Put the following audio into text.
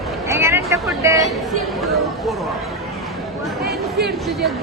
എങ്ങനെയുണ്ട് ഫുഡ്?